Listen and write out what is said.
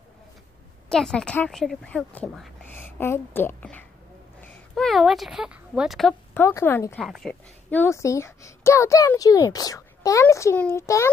Yes, I captured a Pokemon again. Wow, what Pokemon you captured? You'll see. Go, Damage Junior! Damage Junior! Damage.